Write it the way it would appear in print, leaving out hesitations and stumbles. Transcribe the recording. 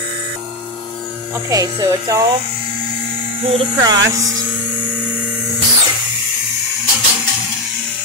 Okay, so it's all pulled across.